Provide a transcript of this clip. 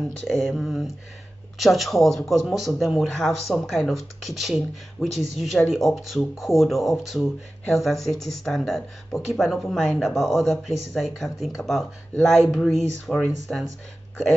and church halls, because most of them would have some kind of kitchen which is usually up to code or up to health and safety standard. But keep an open mind about other places that you can think about. Libraries, for instance.